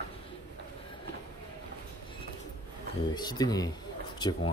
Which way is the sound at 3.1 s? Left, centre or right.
Centre.